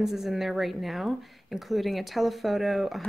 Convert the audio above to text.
Lenses in there right now, including a telephoto,